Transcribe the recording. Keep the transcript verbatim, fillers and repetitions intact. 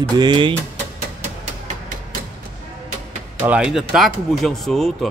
Bem. Olha lá, ainda tá com o bujão solto, ó.